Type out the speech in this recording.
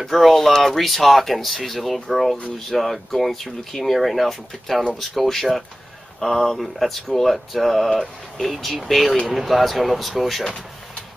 A girl, Reese Hawkins. She's a little girl who's going through leukemia right now from Pictou, Nova Scotia, at school at A.G. Bailey in New Glasgow, Nova Scotia.